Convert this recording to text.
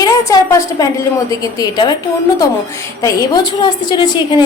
এরা 4-5টা প্যান্ডেলের মধ্যে কিন্তু এটাও একটা অন্যতম। তাই এবছর আসতে চলেছে এখানে।